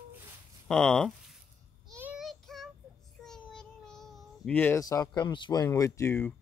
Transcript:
Huh? You come swing with me. Yes, I'll come swing with you.